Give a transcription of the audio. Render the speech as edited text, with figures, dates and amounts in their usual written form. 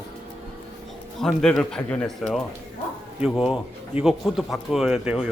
한 대를 발견했어요. 이거 코드 바꿔야 돼요.